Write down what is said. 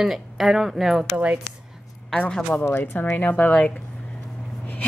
And I don't know the lights. I don't have all the lights on right now, but like,